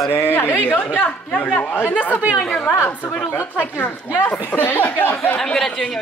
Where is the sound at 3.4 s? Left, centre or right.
Left.